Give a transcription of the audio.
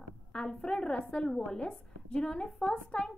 Alfred Russel Wallace, जिन्होंने first time